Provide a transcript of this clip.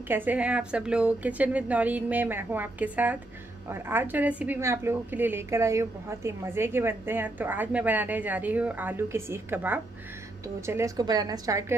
कैसे हैं आप सब लोग? किचन विद नौरीन में मैं हूं आपके साथ। और आज जो रेसिपी मैं आप लोगों के लिए लेकर आई हूँ बहुत ही मज़े के बनते हैं। तो आज मैं बनाने जा रही हूँ आलू के सीख कबाब। तो चलिए इसको बनाना स्टार्ट कर।